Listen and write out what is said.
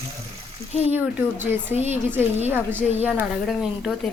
ఈ యూట్యూబ్ చేసి ఇవి చెయ్యి అవి చెయ్యి అని అడగడం ఏంటో.